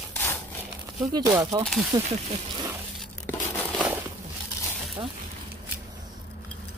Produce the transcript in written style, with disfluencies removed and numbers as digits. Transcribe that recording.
흙이 좋아서. 그래서.